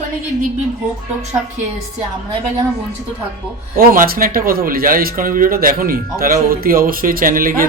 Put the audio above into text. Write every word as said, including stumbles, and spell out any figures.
ওখানে গিয়ে দিব্যি ভোগ টোগ সব খেয়ে এসছে, আমরা এবার কেন বঞ্চিত থাকবো? ও মাঝখানে একটা কথা বলি, যারা ইস্কনের ভিডিওটা দেখোনি তারা অতি অবশ্যই চ্যানেলে গিয়ে।